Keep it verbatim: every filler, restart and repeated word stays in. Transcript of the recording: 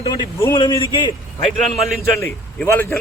భూముల మీదకి హైడ్రాన్ మళ్లించండి. ఇవాళ.